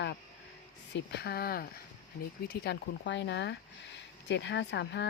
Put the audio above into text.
บ 15 อันนี้วิธีการคูณไขว้นะ 7 5 3 5